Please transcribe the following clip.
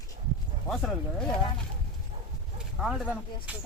అవసరాలు కదా, కావాలంటే దాన్ని.